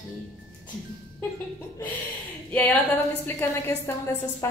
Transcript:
E aí ela tava me explicando a questão dessas